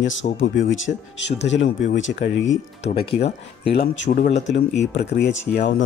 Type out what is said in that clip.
Soap ഉപയോഗിച്ച് ശുദ്ധജലം ഉപയോഗിച്ച് കഴുകി തുടയ്ക്കുക. ഇളം ചൂടുവെള്ളത്തിലും ഈ പ്രക്രിയ ചെയ്യാവുന്ന.